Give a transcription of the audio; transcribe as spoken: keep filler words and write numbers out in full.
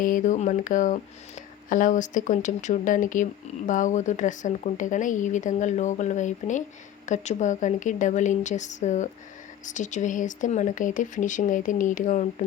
లేదు మనకు అలా వస్తే కొంచెం చూడ్డానికి బాగోదు డ్రెస్ అనుకుంటే కనుక ఈ విధంగా లోపల వైపునే ఖర్చు భాగానికి double inches stitch వేసేస్తే మనకైతే ఫినిషింగ్ అయితే నీట్గా ఉంటుంది.